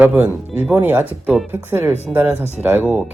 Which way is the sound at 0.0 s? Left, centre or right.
Right.